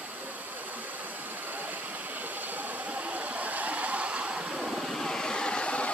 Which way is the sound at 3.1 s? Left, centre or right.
Right.